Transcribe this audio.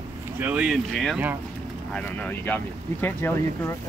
Jelly and jam? Yeah. I don't know. You got me. You can't jelly. You grew up.